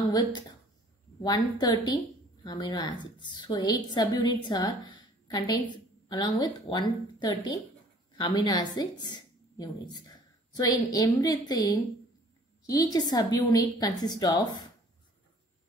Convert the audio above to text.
With 130 amino acids. So 8 subunits are contains along with 130 amino acids units. So in erythrin, each subunit consists of